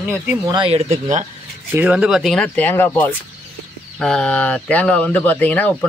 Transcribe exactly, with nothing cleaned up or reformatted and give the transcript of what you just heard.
தண்ணி ஊற்றி மூணாக எடுத்துக்குங்க. இது வந்து பார்த்திங்கன்னா தேங்காய் பால். தேங்காய் வந்து பார்த்திங்கன்னா இப்போ.